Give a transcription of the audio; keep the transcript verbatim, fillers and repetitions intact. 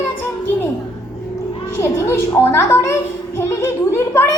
এনেছেন কিনে, সে জিনিস অনাদরে ফেলিলি ধুলির পরে।